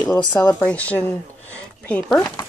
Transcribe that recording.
Little celebration paper.